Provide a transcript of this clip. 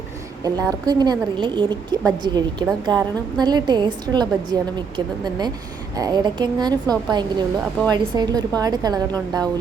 എല്ലാവർക്കും എങ്ങനെയാണെന്നറിയില്ല, എനിക്ക് ബജ്ജി കഴിക്കണം. കാരണം നല്ല ടേസ്റ്റുള്ള ബജ്ജിയാണ് മിക്കതും തന്നെ. ഇടയ്ക്കെങ്ങാനും ഫ്ലോപ്പായെങ്കിലേ ഉള്ളൂ. അപ്പോൾ വഴി സൈഡിൽ ഒരുപാട് കടകളുണ്ടാവില്ല.